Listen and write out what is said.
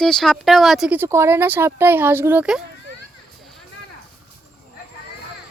সাপটাও আছে, কিছু করে না সাপটা এই হাঁসগুলোকে।